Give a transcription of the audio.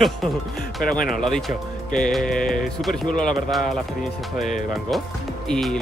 Pero bueno, lo dicho, que súper chulo la verdad la experiencia esta de Van Gogh. Y